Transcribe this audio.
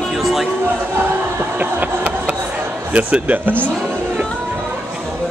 Feels like. Yes, it does.